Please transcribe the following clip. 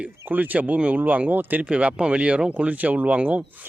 குளிர்ச்சியை பூமி உள்வாங்கும், திருப்பி வெப்பம் வெளியேறும், குளிர்ச்சியை உள்வாங்கும்.